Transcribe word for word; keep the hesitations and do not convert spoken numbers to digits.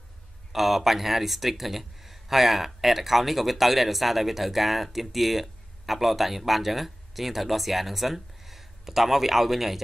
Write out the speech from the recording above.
អឺបញ្ហា restrict ឃើញទេហើយអា ad account នេះក៏វាទៅដែរដោយសារតែវាត្រូវការទាមទារ upload អត្តសញ្ញាណប័ណ្ណអញ្ចឹងអញ្ចឹងយើងត្រូវដោះស្រាយហ្នឹងសិនបន្ទាប់មកវាឲ្យវិញហើយ។